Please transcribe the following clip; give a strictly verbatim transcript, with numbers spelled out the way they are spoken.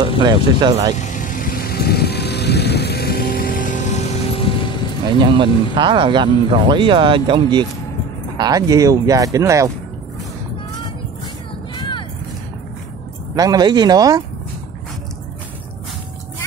Lèo sơ sơ lại. Nghệ nhân mình khá là rành rỗi trong việc thả diều và chỉnh lèo. Lần này bị gì nữa?